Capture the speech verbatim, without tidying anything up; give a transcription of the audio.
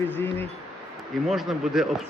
Телевізійний, і можна буде.